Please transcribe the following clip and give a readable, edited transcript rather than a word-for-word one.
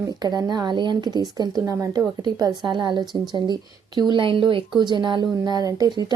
ఎక్కడన్నా ఆలయానికి తీసుకెళ్తున్నామంటే 1-10 సార్లు ఆలోచించండి. క్యూ లైన్లో ఎక్కువ జనాలు ఉన్నారంటే రిటర్న్.